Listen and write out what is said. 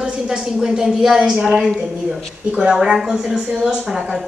450 entidades ya habrán entendido y colaboran con Cero CO2 para calcular.